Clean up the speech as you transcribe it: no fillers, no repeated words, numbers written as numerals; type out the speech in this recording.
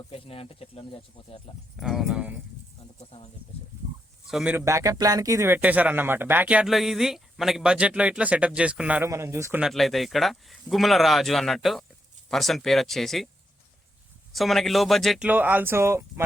తొక్కేసినాయంటే చెట్లన్నీ చచ్చిపోతాయి అట్లా. అవునవును. అందుకోసం అని చెప్పేసి. సో మీరు బ్యాకప్ ప్లాన్ కి ఇది పెట్టేశారు అన్నమాట. బ్యాక్ యార్డ్ లో ఇది మనకి బడ్జెట్ లో ఇట్లా సెటప్ చేసుకున్నారు. మనం చూసుకున్నట్లయితే ఇక్కడ గుమ్మల రాజు అన్నట్టు పర్సన్ పేరు వచ్చేసి. సో మనకి లో బడ్జెట్ లో ఆల్సో.